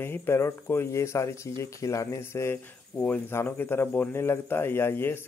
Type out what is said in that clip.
यही पैरोट को ये सारी चीज़ें खिलाने से वो इंसानों की तरह बोलने लगता है या ये।